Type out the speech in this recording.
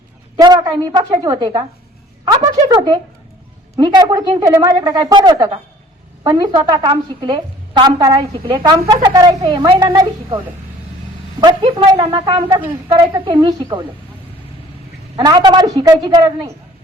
तेव्हा काय मी पक्षाची होते का? अपक्षच होते. मी काय कुठे किंग ठेवले? माझ्याकडे काय पद होतं का? पण मी स्वतः काम शिकले, काम करायला शिकले. काम कसं करायचं हे महिलांना बी शिकवलं. 32 महिलांना काम कसं करायचं ते मी शिकवलं. आणि आता मला शिकायची गरज नाही.